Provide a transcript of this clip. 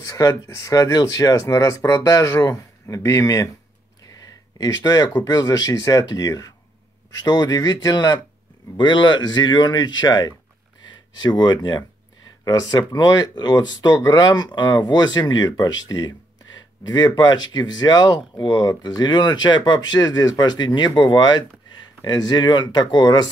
Сходил сейчас на распродажу Биме. И что я купил за 60 лир? Что удивительно, было зеленый чай сегодня. Рассыпной, вот 100 грамм, 8 лир почти. Две пачки взял. Вот. Зеленый чай вообще здесь почти не бывает. Зеленый, такого.